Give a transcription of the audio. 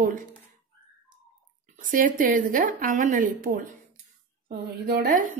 சேர்த்து எழுதுக, அவனளி போல். இதோட.